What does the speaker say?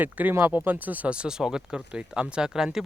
शेतकरी महाबापांचं सहर्ष स्वागत करतोय. आमचा क्रांती.